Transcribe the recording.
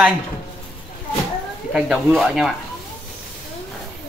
Canh đầu ngựa anh em ạ.